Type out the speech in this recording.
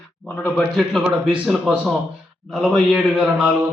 మొన్నటి బడ్జెట్లో కూడా బీసీల కోసం 47,400.